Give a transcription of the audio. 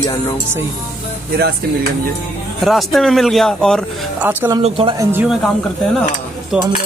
जान रहा हूँ। सही। ये रास्ते मिल गया मुझे, रास्ते में मिल गया। और आजकल हम लोग थोड़ा एनजीओ में काम करते हैं ना, तो हम।